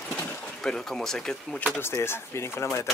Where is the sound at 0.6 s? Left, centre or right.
Centre.